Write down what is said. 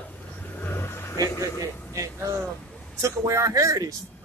And took away our heritage.